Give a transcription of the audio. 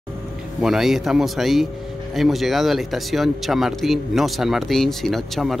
Bueno, ahí estamos ahí. Hemos llegado a la estación Chamartín, no San Martín, sino Chamartín.